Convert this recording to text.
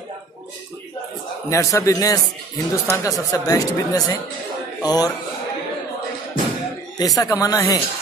Netsurf business Hindustan का सबसे best business है और पैसा कमाना है।